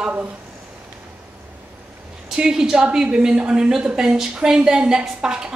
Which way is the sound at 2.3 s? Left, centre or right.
Centre.